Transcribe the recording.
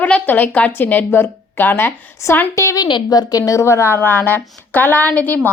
பிரபல தொலைக்காட்சி நெட்வொர்க்கான Sun TV நெட்வொர்க்கின் நிறுவனரான கலாநிதி.